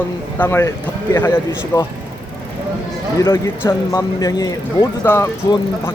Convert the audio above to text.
땅을 덮게 하여 주시고 1억 2천만 명이 모두 다 구원받.